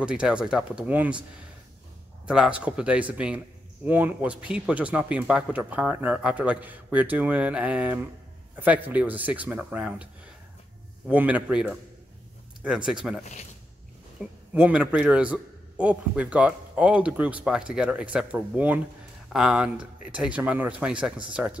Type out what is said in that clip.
Details like that, but the ones the last couple of days have been, one was people just not being back with their partner after, like, we were doing, effectively it was a 6-minute round, 1 minute breather, then 6 minute. 1 minute breather is up. We've got all the groups back together except for one, and it takes your man another 20 seconds to start.